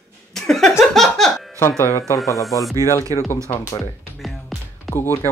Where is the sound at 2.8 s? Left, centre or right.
Left.